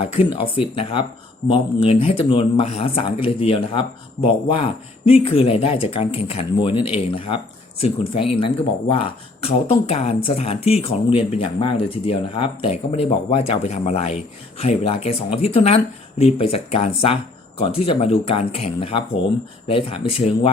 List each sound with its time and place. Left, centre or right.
0.0 s speech: left